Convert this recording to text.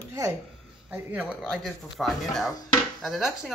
Hey, I did it for fun, you know. Now the next thing